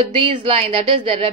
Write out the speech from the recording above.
This line, that is the